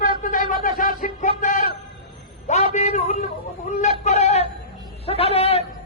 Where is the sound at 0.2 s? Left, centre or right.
Left.